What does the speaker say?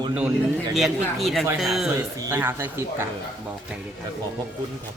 หนุนเลี้ยงพี่ๆแดนเซอร์ ซอยหาซอยสิบกะบอกได้เลยครับ ขอบพระคุณขอบ